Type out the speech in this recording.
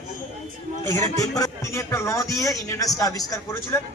এখানে টেম্পারেচার, তিনি একটা ল দিয়ে ইউরেনাসকে আবিষ্কার করেছিলেন।